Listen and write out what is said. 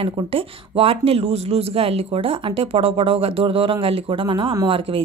అనుకుంటే వాటిని లూజ్ లూజ్గా అల్లి కూడా, అంటే పొడవు పొడవుగా దూర దూరంగా అల్లి కూడా మనం అమ్మవారికి వేయచ్చు.